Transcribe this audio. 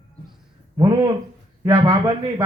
म्हणून या बाबांनी.